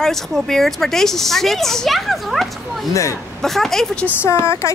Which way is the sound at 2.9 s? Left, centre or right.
Left.